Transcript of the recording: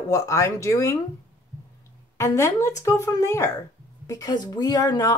What I'm doing, and then let's go from there, because we are not